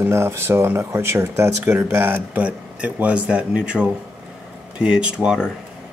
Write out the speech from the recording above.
Enough, so I'm not quite sure if that's good or bad, but it was that neutral pH water.